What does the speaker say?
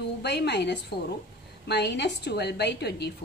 2 by -4-ഉം -12 by 24.